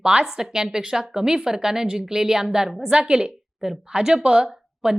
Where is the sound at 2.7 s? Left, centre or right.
Centre.